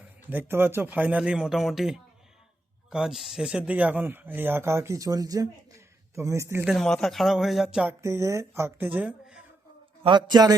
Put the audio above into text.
দেখতে পাচ্ছ ফাইনালি মোটামুটি কাজ শেষের দিকে, এখন এই আঁকা আঁকি চলছে। তো মিস্ত্রিদের মাথা খারাপ হয়ে যাচ্ছে আঁকতে যেয়ে আঁকছে। আর।